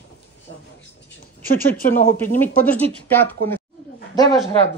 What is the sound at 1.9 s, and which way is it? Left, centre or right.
Speech, centre.